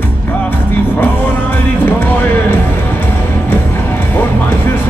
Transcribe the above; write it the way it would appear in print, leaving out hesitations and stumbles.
Ach, die Frauen, all die Treue und manches.